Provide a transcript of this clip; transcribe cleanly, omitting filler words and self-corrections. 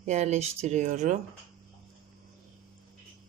Yerleştiriyorum.